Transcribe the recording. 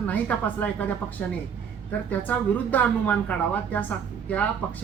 नाही तपासला एखाद्या पक्षाने तर त्याचा विरुद्ध अनुमान काढावा, त्या पक्ष.